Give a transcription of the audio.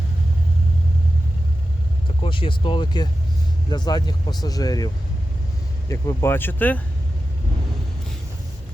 Також є столики для задніх пасажирів. Як ви бачите.